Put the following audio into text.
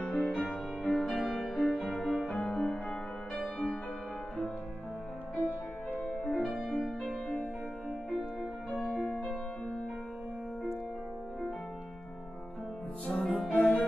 It's an